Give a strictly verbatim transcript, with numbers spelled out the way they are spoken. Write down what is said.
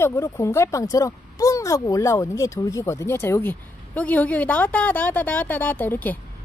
적으로 공갈빵처럼 뿡 하고 올라오는 게 돌기거든요. 자, 여기 여기 여기 여기 나왔다 나왔다 나왔다 나왔다 이렇게.